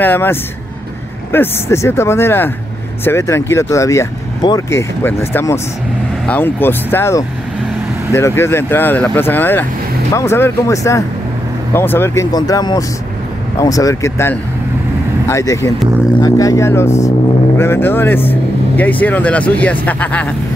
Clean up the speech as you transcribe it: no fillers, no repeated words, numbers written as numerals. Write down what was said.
Nada más, pues de cierta manera se ve tranquilo todavía, porque bueno, estamos a un costado de lo que es la entrada de la Plaza Ganadera. Vamos a ver cómo está, vamos a ver qué encontramos, vamos a ver qué tal hay de gente. Acá ya los revendedores ya hicieron de las suyas.